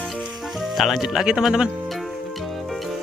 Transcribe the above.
Kita lanjut lagi teman-teman.